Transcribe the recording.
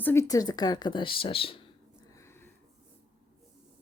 Bitirdik arkadaşlar.